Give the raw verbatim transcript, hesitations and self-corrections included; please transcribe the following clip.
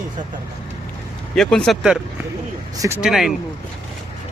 एकोणसत्तर, sixty nine.